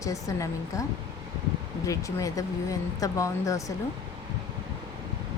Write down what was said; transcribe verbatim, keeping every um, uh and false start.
చేస్తున్నాం ఇంకా. బ్రిడ్జ్ మీద వ్యూ ఎంత బాగుందో అసలు.